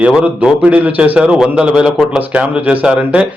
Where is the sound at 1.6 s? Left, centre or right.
Centre.